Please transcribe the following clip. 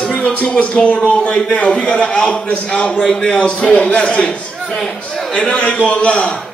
Bring them to what's going on right now. We got an album that's out right now. It's called Lessons. Facts. And I ain't gonna lie.